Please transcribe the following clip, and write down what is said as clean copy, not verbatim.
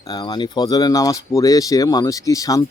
মানে ফজরের নামাজ পড়ে এসে মানুষ কি শান্তি।